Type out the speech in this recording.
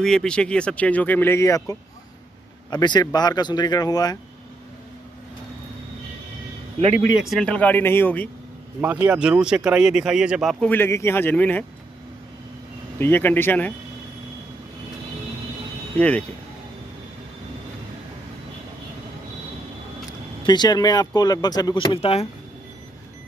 हुई है पीछे की, ये सब चेंज होके मिलेगी आपको। अभी सिर्फ बाहर का सुंदरीकरण हुआ है। लड़ी बिड़ी एक्सीडेंटल गाड़ी नहीं होगी। बाकी आप ज़रूर चेक कराइए, दिखाइए, जब आपको भी लगे कि हाँ जेन्युइन है। तो ये कंडीशन है, ये देखिए। फीचर में आपको लगभग सभी कुछ मिलता है।